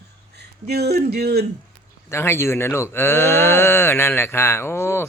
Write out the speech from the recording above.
ยืนยืน ต้องให้ยืนนะลูก เออ นั่นแหละค่ะ โอ้